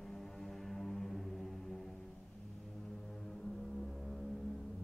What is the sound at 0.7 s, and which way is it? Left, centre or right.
Music, centre.